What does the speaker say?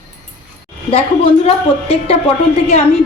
দেখো বন্ধুরা, প্রত্যেকটা পটল থেকে আমি